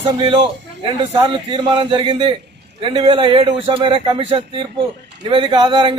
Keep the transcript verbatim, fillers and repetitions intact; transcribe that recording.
అసెంబ్లీలో రెండు సార్లు తీర్మానం జరిగింది. రెండు వేల ఏడు ఉషా మెహ్రా కమిషన్ తీర్పు నివేదిక ఆధారంగా.